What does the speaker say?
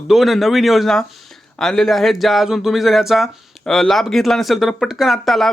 दोन नवीन योजना आणलेल्या आहेत, ज्या अजून तुम्ही जर ह्याचा लाभ घेतला नसेल तर पटकन आत्ता लाभ.